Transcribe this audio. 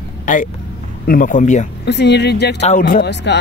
Nimekwambia. Usini reject kama Oscar.